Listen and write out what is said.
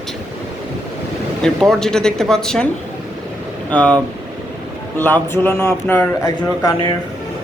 এরপর যেটা দেখতে পাচ্ছেন, লাভ ঝোলানো আপনার একজোড়া কানের।